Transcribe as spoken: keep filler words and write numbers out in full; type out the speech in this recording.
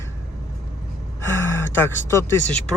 Так, сто тисяч.